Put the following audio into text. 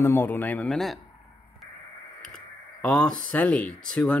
The model name a minute. Arceli